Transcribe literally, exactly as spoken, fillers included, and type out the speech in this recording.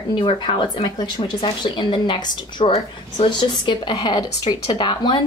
Newer palettes in my collection, which is actually in the next drawer. So let's just skip ahead straight to that one.